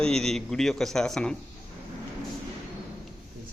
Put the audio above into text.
ఇది గుడి యొక్క శాసనం.